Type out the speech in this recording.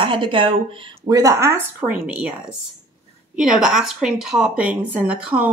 I had to go where the ice cream is. You know, the ice cream toppings and the cone.